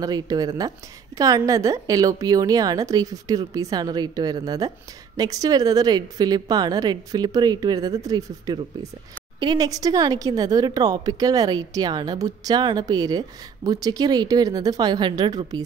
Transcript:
Rate വരുന്നത്. ഈ കാണുന്നത് യെല്ലോ പിയോണി ആണ്, 350 റുപ്പീസാണ് റേറ്റ് വരുന്നത്. നെക്സ്റ്റ് വരുന്നത് റെഡ് ഫിലിപ്പാണ്. Red Philip rate വരുന്നത് 350 റുപ്പീസ്. ഇനി നെക്സ്റ്റ് കാണിക്കുന്നത് ഒരു ട്രോപ്പിക്കൽ വെറൈറ്റി ആണ്. ബുച്ച ആണ് പേര്. ബുച്ചയ്ക്ക് റേറ്റ് വരുന്നത് 500 റുപ്പീസ്.